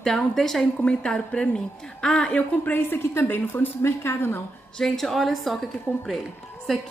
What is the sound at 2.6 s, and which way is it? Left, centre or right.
A woman's voice, left.